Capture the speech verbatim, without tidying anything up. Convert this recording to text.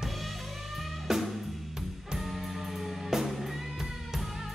(no speech)